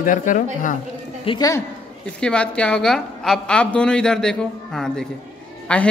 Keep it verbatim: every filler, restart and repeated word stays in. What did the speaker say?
इधर करो, हाँ ठीक है। इसके बाद क्या होगा, अब आप दोनों इधर देखो, हाँ देखिए। I.